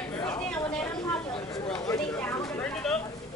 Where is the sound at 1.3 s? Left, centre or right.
Left.